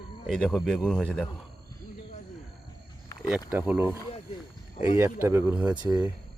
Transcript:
এই দেখো বেগুন হয়েছে, দেখো এই একটা হলো, এই একটা বেগুন হয়েছে।